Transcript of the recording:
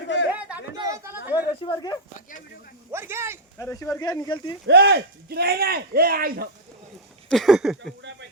रशीवर घे, रशीवर घे, निघेल ती. ए, इकडे ये रे. ए, आई.